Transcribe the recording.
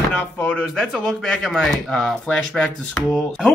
Enough photos. That's a look back at my flashback to school. I hope